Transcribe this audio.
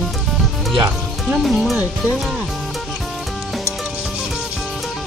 หมูย่าง น้ำมือเจ้า